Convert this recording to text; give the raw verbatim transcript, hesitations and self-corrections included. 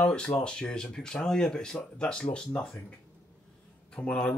It's last year's, and people say, oh yeah, but it's like that's lost nothing from when I